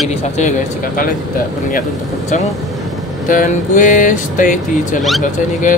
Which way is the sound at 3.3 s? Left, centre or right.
Left.